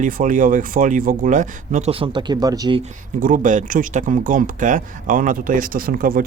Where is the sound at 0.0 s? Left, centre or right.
Right; by 2.8 s centre.